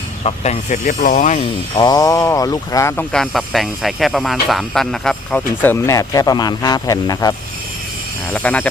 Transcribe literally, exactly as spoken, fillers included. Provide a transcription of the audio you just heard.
ปรับแต่งเสร็จเรียบร้อย อ๋อ ลูกค้าต้องการปรับแต่งใส่แค่ประมาณ สาม ตันนะครับ เขาถึงเสริมแหนบแค่ประมาณ ห้า แผ่นนะครับ อ่าแล้วก็น่าจะ